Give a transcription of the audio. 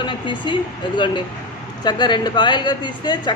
తీసి ఇదిగోండి చక్కగా రెండు పాయలుగా తీస్తే.